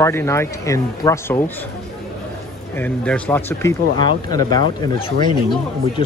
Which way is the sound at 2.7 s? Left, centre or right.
Centre.